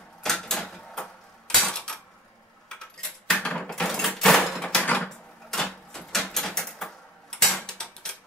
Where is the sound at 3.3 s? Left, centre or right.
Centre.